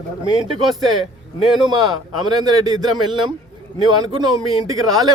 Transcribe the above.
మీ ఇంటికి వస్తే నేను మా అమరేందర్ రెడ్డి ఇద్దరం వెళ్ళినాం. నువ్వు అనుకున్నావు మీ ఇంటికి రాలే.